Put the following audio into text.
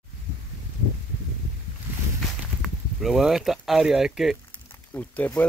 Lo bueno de esta área es que usted puede